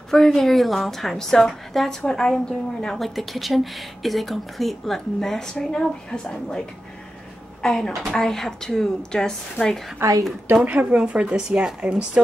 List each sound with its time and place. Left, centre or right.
0.1 s a woman's voice: centre
7.6 s a woman's voice: centre
10.0 s a woman's voice: right
10.5 s speech: right
11.1 s speech: centre